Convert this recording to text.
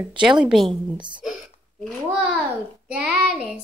Jelly beans. Whoa, that is.